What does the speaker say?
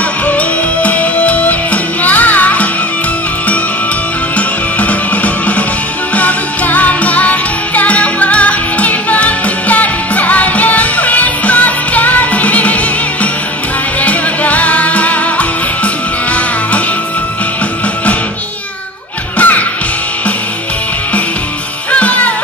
Tonight.